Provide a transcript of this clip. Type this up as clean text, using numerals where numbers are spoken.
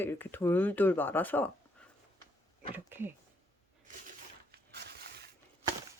이렇게 돌돌 말아서 이렇게.